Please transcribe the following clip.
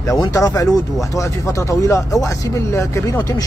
لو انت رافع load وهتقعد فيه فترة طويلة اوعى تسيب الكابينه وتمشي.